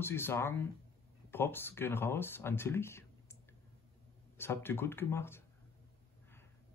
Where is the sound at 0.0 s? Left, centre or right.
Centre.